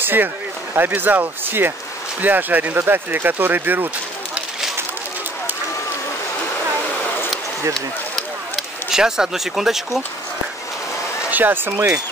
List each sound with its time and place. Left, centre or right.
0.0 s speech: right
8.9 s speech: centre
11.2 s speech: right